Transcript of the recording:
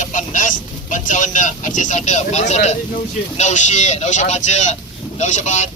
50, 55, 860, 65, 900, 905, 905.